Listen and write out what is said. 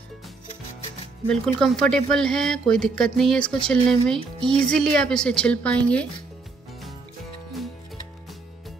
बिल्कुल कंफर्टेबल है, कोई दिक्कत नहीं है इसको छिलने में, इजीली आप इसे छिल पाएंगे।